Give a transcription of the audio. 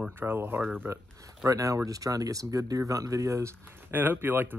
Try a little harder, but right now we're just trying to get some good deer hunting videos, and I hope you like the